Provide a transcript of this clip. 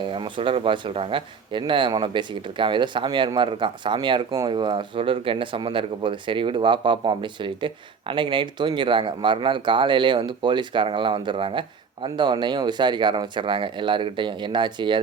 நம்ம சுடரை பார்த்து சொல்கிறாங்க, என்ன மனம் பேசிக்கிட்டு இருக்கான், அவன் ஏதோ சாமியார் மாதிரி இருக்கான், சாமியாருக்கும் இவன் சுடருக்கும் என்ன சம்மந்தம் இருக்க போகுது, சரி விடு வா பார்ப்போம் அப்படின்னு சொல்லிட்டு அன்னைக்கு நைட்டு தூங்கிடுறாங்க. மறுநாள் காலையிலே வந்து போலீஸ்காரங்கெல்லாம் வந்துடுறாங்க. வந்த உடனேயும் விசாரிக்க ஆரம்பிச்சிடுறாங்க எல்லாருக்கிட்டையும், என்னாச்சு.